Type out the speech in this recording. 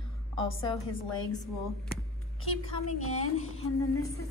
Also, his legs will keep coming in, and then this is